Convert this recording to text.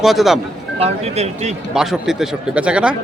কত দাম? 62 63। বেচা কেনা?